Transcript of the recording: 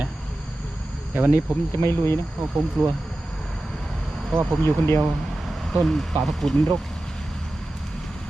แต่วันนี้ผมจะไม่ลุยนะเพราะผมกลัว เพราะว่าผมอยู่คนเดียว ต้นป่าผักกูดมันรก